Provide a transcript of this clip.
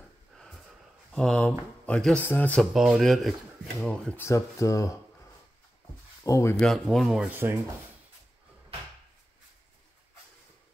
I guess that's about it, except, oh, we've got one more thing.